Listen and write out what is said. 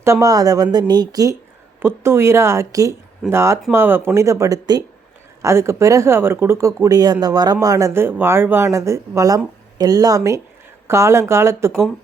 சுத்தமாக அதை வந்து நீக்கி புத்துயிராக ஆக்கி இந்த ஆத்மாவை புனிதப்படுத்தி அதுக்கு பிறகு அவர் கொடுக்கக்கூடிய அந்த வரமானது, வாழ்வானது, வளம் எல்லாமே காலங்காலத்துக்கும்.